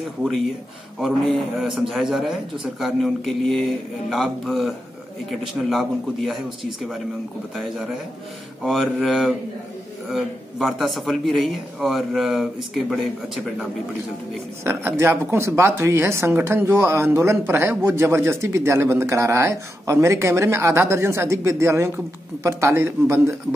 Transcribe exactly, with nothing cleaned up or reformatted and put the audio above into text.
हो रही है और उन्हें समझाया जा रहा है। जो सरकार ने उनके लिए लाभ, एक एडिशनल लाभ उनको दिया है, उस चीज़ के बारे में उनको बताया जा रहा है और वार्ता सफल भी रही है और इसके बड़े अच्छे परिणाम भी बड़ी जल्दी देखने। सर, अध्यापकों से बात हुई है, संगठन जो आंदोलन पर है वो जबरदस्ती विद्यालय बंद करा रहा है और मेरे कैमरे में आधा दर्जन से अधिक विद्यालयों पर ताले बंद।